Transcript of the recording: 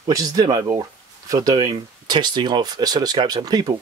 which is the demo board for doing testing of oscilloscopes and people.